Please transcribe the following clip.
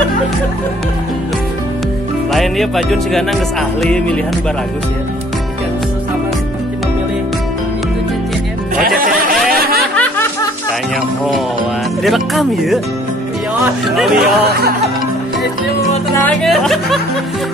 Lain dia Pak Jun sigana geus ahli milihan baragus ya. Kan sama seperti memilih itu CCM. Oh, CCM. Kanyahoan. Direkam ya. Iya. Oh iya. Istri mau tenang.